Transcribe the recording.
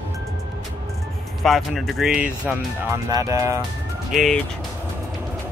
500 degrees on that gauge.